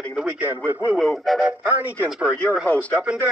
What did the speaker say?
The weekend with Woo Woo. Arnie Ginsburg, your host, up and down.